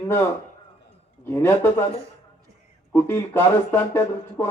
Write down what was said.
घेण्यातच आलं. कुटील कारस्थान त्या दृष्टिकोनातून.